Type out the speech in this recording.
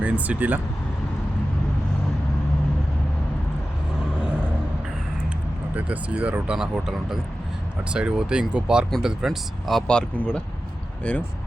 Main సిటీలో. అటైతే సీదా రోటానా hotel ఉంటుంది. అటు సైడ్ పోతే ఇంకో పార్క్ ఉంటుంది ఫ్రెండ్స్. ఆ పార్క్ను కూడా నేను